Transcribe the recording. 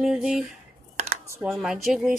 Smoothie. It's one of my Jiggly.